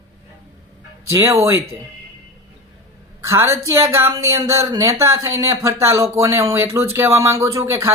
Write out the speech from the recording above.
જે હોય તે. ખારચિયા ગામની અંદર નેતા થઈને ફરતા લોકોને હું એટલું જ કહેવા માંગુ છું કે.